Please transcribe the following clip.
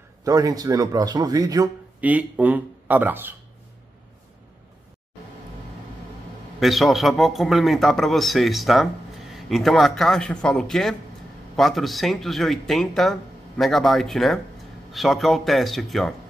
Então a gente se vê no próximo vídeo e um abraço. Pessoal, só para complementar para vocês, tá? Então a caixa fala o quê? 480 megabytes, né? Só que ó o teste aqui, ó.